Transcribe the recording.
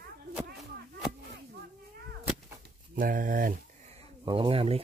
นั่น หัวงามๆ เลย